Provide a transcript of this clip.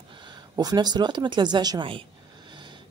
وفي نفس الوقت ما تلزقش معايا.